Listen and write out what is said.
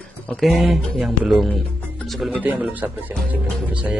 Oke, sebelum itu yang belum subscribe, silahkan subscribe dulu saya.